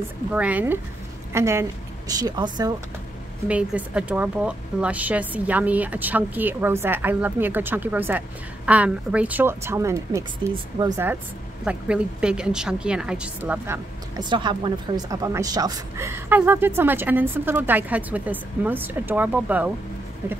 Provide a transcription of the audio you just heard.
Bryn. And then she also made this adorable, luscious, yummy, chunky rosette. I love me a good chunky rosette. Rachel Tellman makes these rosettes, like really big and chunky, and I just love them. I still have one of hers up on my shelf. I loved it so much. And then some little die cuts with this most adorable bow. Look at